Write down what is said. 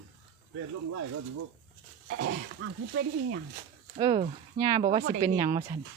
เฟซลงไล่เขาสิบ่ อ้าวสิเป็นอีหยัง เออย่าบอกว่าสิเป็นหยังว่าซั่น